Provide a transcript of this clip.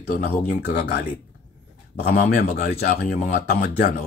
Na huwag niyong kagagalit. Baka mamaya magalit sa akin yung mga tamad dyan.